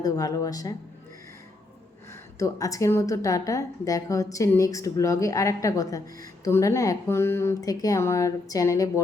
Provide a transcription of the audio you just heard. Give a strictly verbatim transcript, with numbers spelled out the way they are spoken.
ভালোবাসা। তো আজকের মতো টাটা, দেখা হচ্ছে নেক্সট ব্লগে। আর একটা কথা, তোমরা না এখন থেকে আমার চ্যানেলে বড়।